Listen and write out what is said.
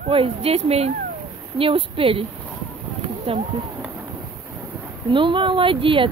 Ой, здесь мы не успели. Там. Ну, молодец.